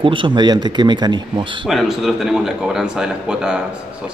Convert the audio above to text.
Recursos mediante qué mecanismos? Bueno, nosotros tenemos la cobranza de las cuotas